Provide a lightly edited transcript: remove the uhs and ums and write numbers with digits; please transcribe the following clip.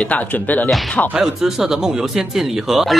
大准备了2套，还有紫色的梦游仙境礼盒。